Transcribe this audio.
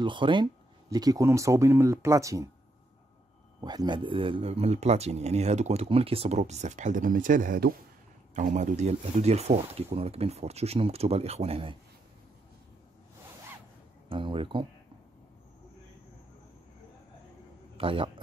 الآخرين اللي كيكونوا مصوبين من البلاتين، واحد من البلاتين، يعني هادوك هما اللي كيصبروا بزاف. بحال دابا مثال هادو هما هادو ديال فورد، كيكونوا راكبين فورد. شوف شنو مكتوبة الاخوان هنايا، أنا نوريكم. هيا.